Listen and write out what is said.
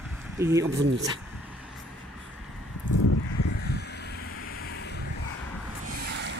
I obwodnica.